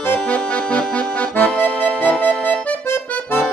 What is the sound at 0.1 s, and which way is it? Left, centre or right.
Music, left.